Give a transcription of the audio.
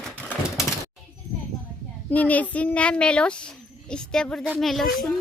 Ninesinden Meloş. İşte burada Meloş'un.